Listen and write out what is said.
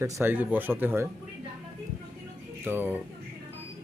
সাইজে বসাতে হয়। তো।